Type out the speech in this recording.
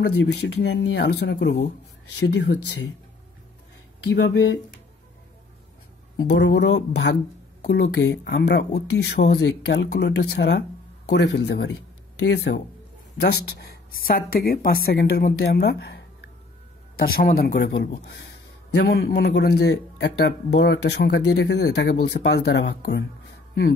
আমরা যে বিষয়টি নিয়ে আলোচনা করব সেটি হচ্ছে কিভাবে বড় বড় ভাগগুলোকে আমরা অতি সহজে ক্যালকুলেটর ছাড়া করে ফেলতে পারি। ঠিক আছে, জাস্ট 4 থেকে 5 সেকেন্ডের মধ্যে আমরা তার সমাধান করে ফেলবো। যেমন মনে করেন যে একটা বড় একটা সংখ্যা দিয়ে রেখেছে, তাকে বলছে 5 দ্বারা ভাগ করুন।